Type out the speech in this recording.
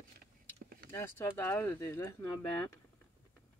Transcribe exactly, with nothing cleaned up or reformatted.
That's twelve dollars a day. That's not bad.